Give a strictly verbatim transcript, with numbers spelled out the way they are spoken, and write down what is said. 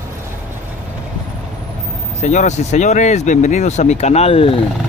Señoras y señores, bienvenidos a mi canal.